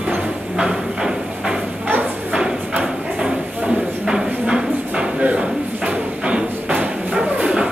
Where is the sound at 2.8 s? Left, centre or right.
Centre.